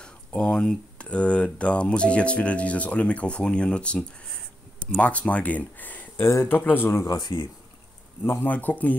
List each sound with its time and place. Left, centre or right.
0.0 s speech: centre
6.2 s speech: left
7.1 s speech: left
8.2 s speech: left